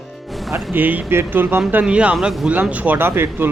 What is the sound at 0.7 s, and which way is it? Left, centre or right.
Speech, right.